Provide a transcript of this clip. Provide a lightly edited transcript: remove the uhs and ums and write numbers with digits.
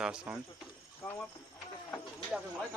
Sound.